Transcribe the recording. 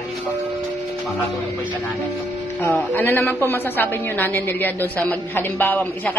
Makatulong po sa nanay ko. Oh, ano naman po masasabi niyo, Nanay Nelia, doon sa halimbawa, isa.